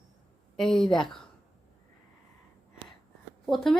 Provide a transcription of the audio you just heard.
এই দেখো, প্রথমে।